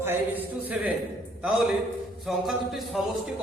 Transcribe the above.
5:7। তাহলে সংখ্যা দুটির সমষ্টি।